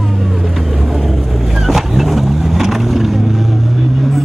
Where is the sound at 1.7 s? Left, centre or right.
Centre.